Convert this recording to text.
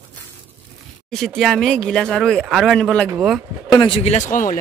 এতিয়া আমি গিলাচ আৰু আনিব লাগিব। গিলাচ কম হ'লে।